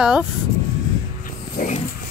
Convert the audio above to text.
Elf.